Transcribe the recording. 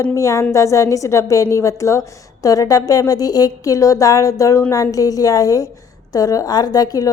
मी अंदाजानेच डब्याने वतलं. तर डब्यामध्ये 1 किलो डाळ दळून आणलेली आहे, तर अर्धा किलो.